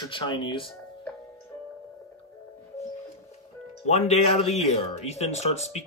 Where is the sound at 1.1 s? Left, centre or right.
Centre.